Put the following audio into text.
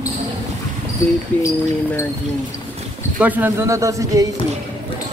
Vaping, imagine. Coach, nandun na daw si JC.